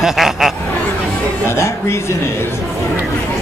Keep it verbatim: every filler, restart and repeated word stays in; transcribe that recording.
Now that reason is